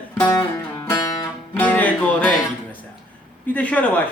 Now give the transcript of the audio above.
Mi, re, do, re gibi mesela. Bir de şöyle başlıyor.